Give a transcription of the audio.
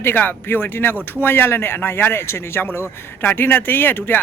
ကဖီယိုရင်တီနာကို2-1ရလဒ်နဲ့အနိုင်ရတဲ့အခြေအနေကြောင့်မလို့ဒါဒီနှစ်သင်းရဲ့ဒုတိယ